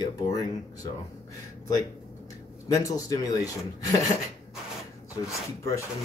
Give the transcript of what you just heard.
Get boring, so it's like mental stimulation. So just keep brushing.